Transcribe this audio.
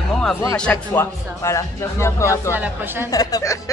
À voir à chaque fois. Voilà. Merci encore à toi. Merci, à la prochaine.